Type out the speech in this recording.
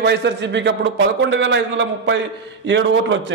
వైఎస్ఆర్సీపీకి అప్పుడు 11,537 ఓట్లు వచ్చాయి.